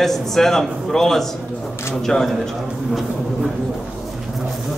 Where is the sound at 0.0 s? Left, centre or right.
Centre.